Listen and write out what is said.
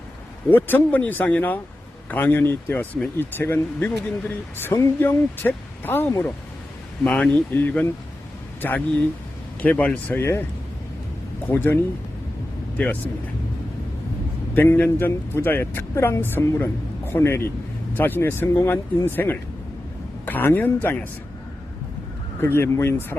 5,000번 이상이나 강연이 되었으며 이 책은 미국인들이 성경책 다음으로 많이 읽은 자기 개발서의 고전이 되었습니다. 100년 전 부자의 특별한 선물은 코넬이 자신의 성공한 인생을 강연장에서 거기에 모인 사람